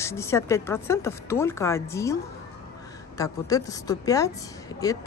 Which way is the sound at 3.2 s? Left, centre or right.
Centre.